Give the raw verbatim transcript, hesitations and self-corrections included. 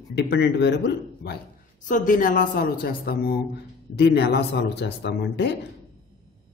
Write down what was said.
Dependent variable y. So దీన్ని ఎలా solve చేస్తాము? దీన్ని ఎలా సాల్వ్ చేస్తాము అంటే.